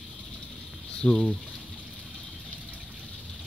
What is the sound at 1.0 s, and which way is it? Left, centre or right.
Speech, left.